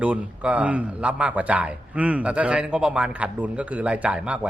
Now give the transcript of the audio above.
ดุลก็รับมากกว่าจ่าย แต่ถ้าใช้งบประมาณขาดดุลก็คือรายจ่ายมากกว่า